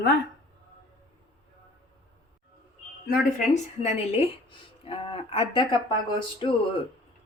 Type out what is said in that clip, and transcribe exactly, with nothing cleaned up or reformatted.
ಅಲ್ವಾ? ನೋಡಿ ಫ್ರೆಂಡ್ಸ್, ನಾನಿಲ್ಲಿ ಅರ್ಧ ಕಪ್ ಆಗುವಷ್ಟು.